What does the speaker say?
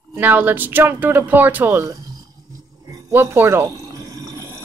Now let's jump through the portal. What portal?